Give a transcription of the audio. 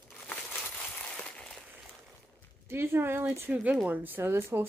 These are my only two good ones, so this whole